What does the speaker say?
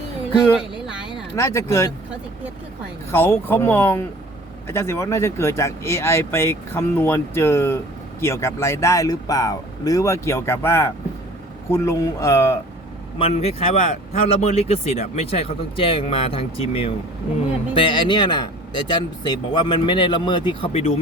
คือ รายได้หลายๆน่ะ น่าจะเกิด เขาสิเฮ็ดคือข่อยนี่ เขามองอาจารย์เสกว่าน่าจะเกิดจาก AI ไปคำนวณเจอเกี่ยวกับรายได้หรือเปล่า หรือว่าเกี่ยวกับว่าคุณลงมันคล้ายๆว่าถ้าละเมิดลิขสิทธิ์อ่ะไม่ใช่เขาต้องแจ้งมาทาง Gmail ละเมิดไม่ แต่อันเนี้ยน่ะแต่อาจารย์เสกบอกว่ามันไม่ได้ละเมิดที่เขาไปดู